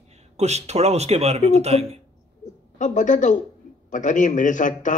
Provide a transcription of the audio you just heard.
कुछ थोड़ा उसके बारे में बताएंगे? हाँ, बताता हूँ। पता नहीं मेरे साथ था।